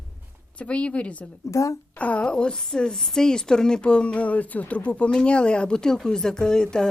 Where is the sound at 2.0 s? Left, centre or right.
Centre.